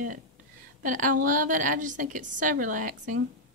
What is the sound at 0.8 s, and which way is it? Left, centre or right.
Speech, right.